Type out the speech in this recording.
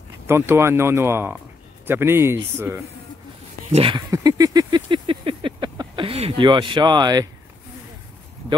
Tontuan Nonua, Japanese. You are shy.